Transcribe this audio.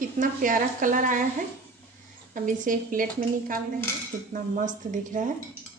कितना प्यारा कलर आया है। अब इसे एक प्लेट में निकाल लेंगे। कितना मस्त दिख रहा है।